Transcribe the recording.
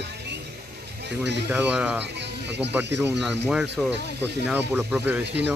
Hemos invitado a compartir un almuerzo cocinado por los propios vecinos.